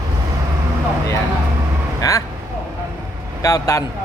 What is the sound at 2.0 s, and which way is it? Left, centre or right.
Speech, left.